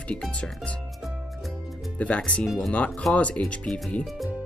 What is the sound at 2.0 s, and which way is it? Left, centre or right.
Speech, left.